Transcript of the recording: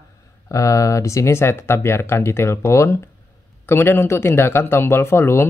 Di sini saya tetap biarkan di telepon. Kemudian untuk tindakan tombol volume.